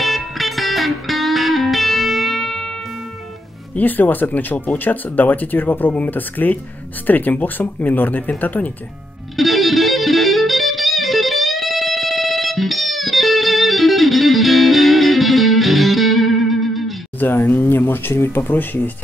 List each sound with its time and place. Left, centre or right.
0.0 s music: centre
3.7 s speech: left
9.4 s music: centre
17.5 s speech: left